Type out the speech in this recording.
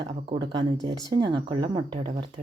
അവൾക്ക് കൊടുക്കാമെന്ന് വിചാരിച്ചു. ഞങ്ങൾക്കുള്ള മുട്ടയുടെ വറുത്ത്.